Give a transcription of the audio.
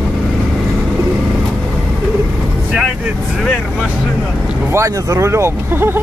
Тянет зверь машина. Ваня за рулем.